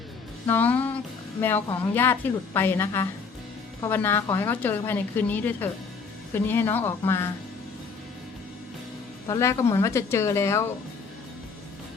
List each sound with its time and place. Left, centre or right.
0.4 s a woman's voice: centre
9.2 s a woman's voice: centre